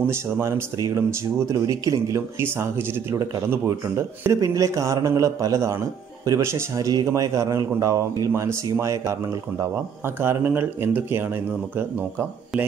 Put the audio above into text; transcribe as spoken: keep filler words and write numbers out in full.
ശതമാനം സ്ത്രീകളും ജീവിതത്തിൽ ഒരിക്കലെങ്കിലും ഈ സാഹചര്യത്തിലൂടെ കടന്നുപോയിട്ടുണ്ട്. ഇതിന് പിന്നിലെ കാരണങ്ങൾ പലതാണ്. ഒരുപക്ഷെ ശാരീരികമായ കാരണങ്ങൾ കൊണ്ടാവാം, അല്ലെങ്കിൽ മാനസികമായ കാരണങ്ങൾ കൊണ്ടാവാം. ആ കാരണങ്ങൾ എന്തൊക്കെയാണ് എന്ന് നമുക്ക് നോക്കാം.